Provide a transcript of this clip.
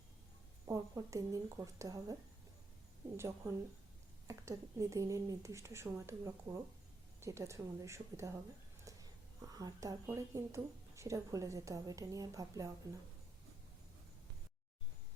পরপর 3 দিন করতে হবে। যখন একটা দিনের নির্দিষ্ট সময় তোমরা করো, যেটা তোমাদের সুবিধা হবে। আর তারপরে কিন্তু সেটা ভুলে যেতে হবে, এটা নিয়ে আর ভাবলে হবে না।